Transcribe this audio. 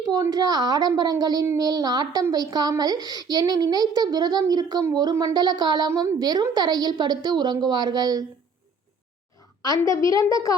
போன்ற ஆடம்பரங்களின் மேல் நாட்டம் வைக்காமல் என்னை நினைத்து விரதம் இருக்கும் ஒரு மண்டல காலமும் வெறும் தரையில் படுத்து உறங்குவார்கள். அந்த விரத.